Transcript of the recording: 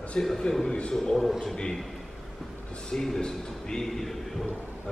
I feel really so honoured to see this and to be here, you know.